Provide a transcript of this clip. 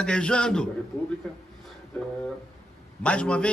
Gaguejando. Da República. Mais uma vez.